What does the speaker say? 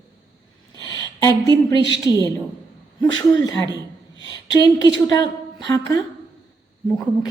একদিন বৃষ্টি এলো মুষলধারে, ট্রেন কিছুটা ফাঁকা, মুখোমুখি।